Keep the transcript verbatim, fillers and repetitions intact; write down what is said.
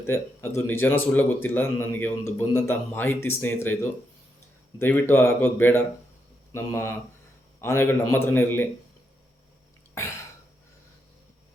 ಅದು ನಿಜನ ಸುಳ್ಳ ಗೊತ್ತಿಲ್ಲ, ನನಗೆ ಒಂದು ಬಂದಂಥ ಮಾಹಿತಿ ಸ್ನೇಹಿತರೆ ಇದು. ದಯವಿಟ್ಟು ಹಾಕೋದು ಬೇಡ, ನಮ್ಮ ಆನೆಗಳು ನಮ್ಮ ಹತ್ರನೇ ಇರಲಿ.